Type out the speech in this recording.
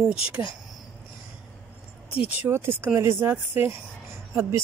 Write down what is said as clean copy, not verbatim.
Течет из канализации от.